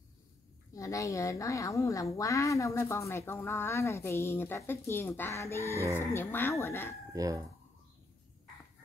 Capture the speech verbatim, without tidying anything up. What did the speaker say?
Ở đây rồi nói ổng làm quá, đâu nói con này con nó thì người ta tất nhiên người ta đi Yeah. xét nghiệm máu rồi đó. Yeah.